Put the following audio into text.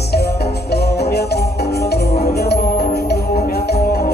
Tú mi amor, tú mi amor, tú mi amor.